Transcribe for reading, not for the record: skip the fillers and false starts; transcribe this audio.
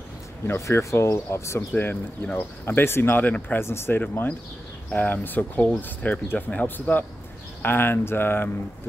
You know, fearful of something, you know, I'm basically not in a present state of mind. So cold therapy definitely helps with that. And the